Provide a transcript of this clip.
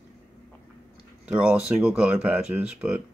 They're all single color patches, but